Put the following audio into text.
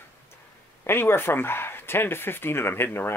Anywhere from 10 to 15 of them hidden around.